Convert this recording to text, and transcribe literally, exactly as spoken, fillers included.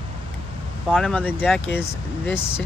Bottom of the deck is this.